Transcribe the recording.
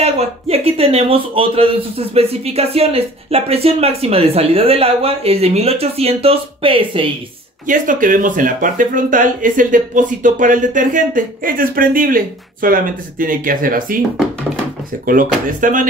Agua. Y aquí tenemos otra de sus especificaciones. La presión máxima de salida del agua es de 1800 PSI. Y esto que vemos en la parte frontal es el depósito para el detergente. Es desprendible. Solamente se tiene que hacer así. Se coloca de esta manera.